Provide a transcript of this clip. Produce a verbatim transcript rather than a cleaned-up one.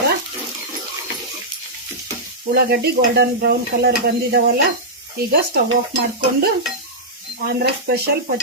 ಉಳ್ಳಾಗಡ್ಡಿ golden brown colour ಬಂದಿದಾವಲ್ಲ, ಈಗ stove off ಮಾಡಿಕೊಂಡು ಆಂಧ್ರ ಸ್ಪೆಷಲ್.